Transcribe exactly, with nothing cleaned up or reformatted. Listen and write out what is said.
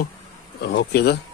اهو كده.